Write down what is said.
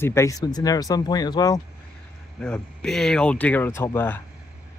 See basements in there at some point as well. There's a big old digger at the top there.